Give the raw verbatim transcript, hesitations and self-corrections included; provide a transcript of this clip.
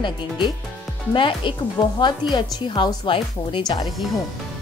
लगेंगे। मैं एक बहुत ही अच्छी हाउसवाइफ होने जा रही हूँ।